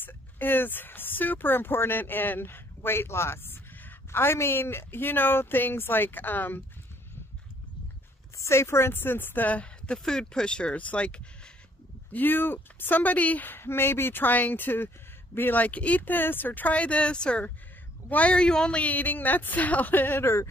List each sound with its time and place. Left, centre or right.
0.0 s speech: left
8.4 s speech: left
9.9 s speech: centre
12.1 s speech: left